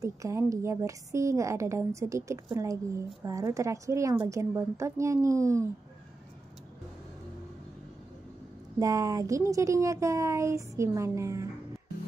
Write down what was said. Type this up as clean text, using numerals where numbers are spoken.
Pastikan dia bersih, nggak ada daun sedikit pun lagi. Baru terakhir yang bagian bontotnya nih. Nah, gini jadinya guys. Gimana?